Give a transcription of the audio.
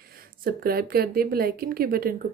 Subscribe कर दें, bell icon के बटन को।